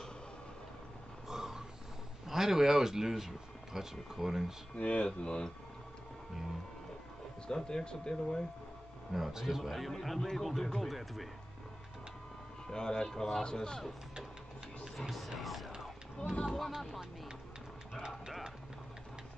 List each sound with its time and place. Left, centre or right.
1.3 s a sound: centre
2.2 s a man's voice: centre
4.7 s speech: left
5.2 s speech: left
7.4 s speech: centre
9.1 s speech: centre
9.6 s speech: centre
12.6 s speech: centre
15.0 s speech: centre